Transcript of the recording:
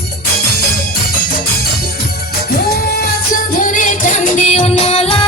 ও আঁচল ধরে টান দিও না।